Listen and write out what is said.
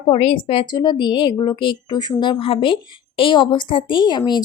পরে স্প্যাচুলা দিয়ে এগুলোকে একটু সুন্দরভাবে এই অবস্থাতেই আমি।